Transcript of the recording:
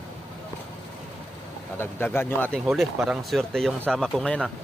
Nadagdagan yung ating huli. Parang swerte yung sama ko ngayon ah.